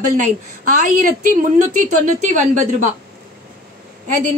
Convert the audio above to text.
9, 1399 ரூபாய். And.